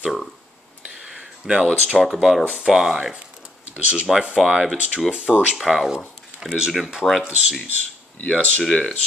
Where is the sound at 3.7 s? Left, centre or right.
Right.